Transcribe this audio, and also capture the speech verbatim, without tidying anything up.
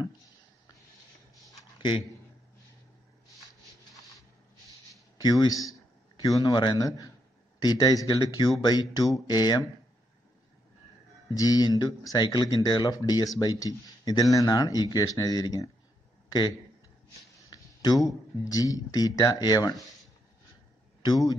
Okay, Q is Q എന്ന് പറയുന്നത് theta is equal to Q by two A M G into cyclic integral of D S by T. ഇതിൽ നിന്നാണ് ഈ equation എഴുതിയിരിക്കുന്നത്. Okay, two G theta A one, two.